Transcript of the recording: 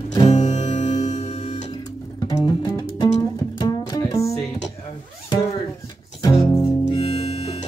I say a third substitute.